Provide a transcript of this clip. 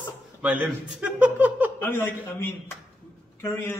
My limit. I mean, Korean.